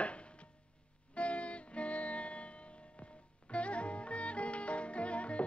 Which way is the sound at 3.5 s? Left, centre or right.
Left.